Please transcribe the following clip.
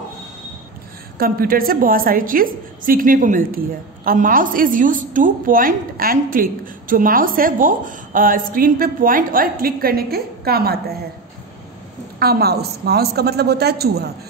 Computer से बहुत सारी चीज़ सीखने को मिलती है। A mouse is use to point and click. जो माउस है वो स्क्रीन पे पॉइंट और क्लिक करने के काम आता है। A mouse, mouse का मतलब होता है चूहा।